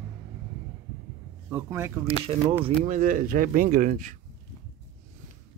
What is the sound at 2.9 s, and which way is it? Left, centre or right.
Speech, right.